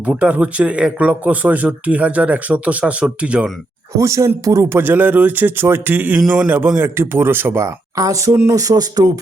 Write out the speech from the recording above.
Voter হচ্ছে 1,66,167 জন। হোসেনপুর উপজেলায় রয়েছে 6টি ইউনিয়ন এবং একটি পৌরসভা। আসন্ন ষষ্ঠ।